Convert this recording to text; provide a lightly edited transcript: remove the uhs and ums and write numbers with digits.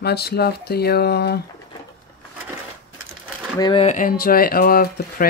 Much love to you. We will enjoy all of the